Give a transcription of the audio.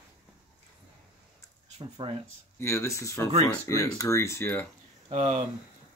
It's from France. Yeah, this is from Greece. Yeah, Greece, yeah.